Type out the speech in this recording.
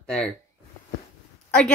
There. I